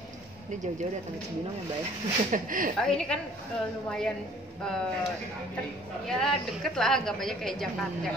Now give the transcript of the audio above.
Ini jauh-jauh datang ke Cibinong ya, Mbak ya? Oh, ini kan lumayan ya deket lah, anggap aja kayak Jakarta.